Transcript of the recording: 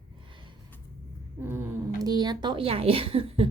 ดีนะโต๊ะใหญ่